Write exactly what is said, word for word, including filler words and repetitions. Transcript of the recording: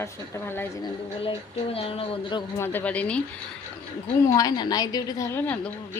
শরীরটা ভালো লাগছে না। দুপুরবেলা একটু জানো না বন্ধুরা ঘুমাতে পারিনি, ঘুম হয় না, নাইট ডিউটি থাকলে না দুপুর।